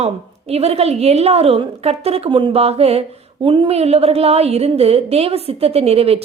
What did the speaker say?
இவர்கள் எல்லாரும் கர்த்தருக்கு முன்பாக உண்மையுள்ளவர்களாயிருந்து தேவ சித்தத்தை நிறைவேற்ற.